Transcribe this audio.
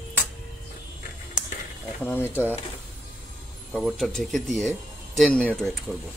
এখন আমি এটা কবরটা ঢেকে দিয়ে 10 মিনিট ওয়েট করব।